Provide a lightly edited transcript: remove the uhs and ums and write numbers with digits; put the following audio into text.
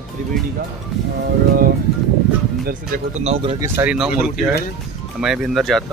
त्रिवेणी का। और अंदर से देखो तो नौ ग्रह की सारी नौ मूर्तियाँ हैं। मैं भी अंदर जाता।